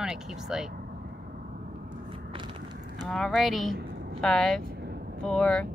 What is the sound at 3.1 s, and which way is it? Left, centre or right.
Speech, centre.